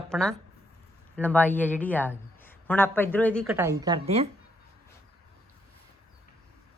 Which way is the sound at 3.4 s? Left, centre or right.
Centre.